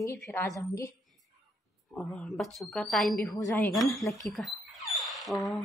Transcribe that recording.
फिर आ जाऊंगी और बच्चों का टाइम भी हो जाएगा ना लक्की का। और।